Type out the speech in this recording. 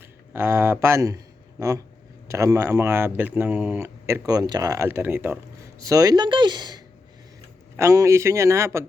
Fan, no? Tsaka mga belt ng aircon, tsaka alternator. So, yun lang guys. Ang issue niya na pag